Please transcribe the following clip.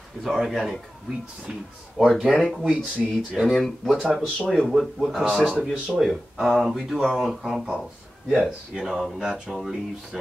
It's organic wheat seeds. Organic wheat seeds. Yeah. And then what type of soil? What consists of your soil? We do our own compost. Yes. You know, natural leaves.